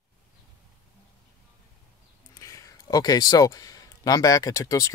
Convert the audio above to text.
Okay, so now I'm back. I took those